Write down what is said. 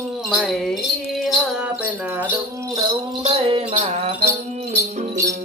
Mày hơ pên a đông đông đảy mà khăn.